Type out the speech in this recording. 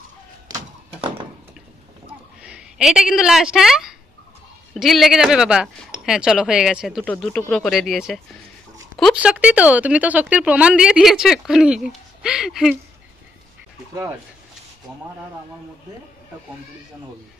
এইটা কিন্তু লাস্ট। হ্যাঁ, ঢিল লেগে যাবে বাবা। হ্যাঁ চলো, হয়ে গেছে। দুটো দুটুকরো করে দিয়েছে। খুব শক্তি তো, তুমি তো শক্তির প্রমাণ দিয়ে দিয়েছো এক্ষুনি। তোমার আর আমার মধ্যে একটা কম্পিটিশন হবে।